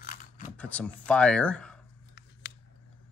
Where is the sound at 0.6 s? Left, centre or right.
Centre.